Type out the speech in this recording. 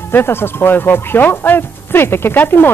Δεν θα σας πω εγώ ποιο, βρείτε και κάτι μόνοι.